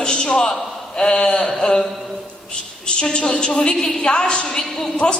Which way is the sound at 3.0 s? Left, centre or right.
Left.